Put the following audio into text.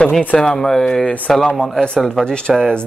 Kątownicę mam Salomon SL20SD.